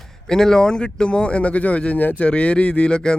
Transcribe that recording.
പിന്നെ ലോൺ കിട്ടുമോ എന്നൊക്കെ ചോദിച്ചു കഴിഞ്ഞാൽ ചെറിയ രീതിയിലൊക്കെ.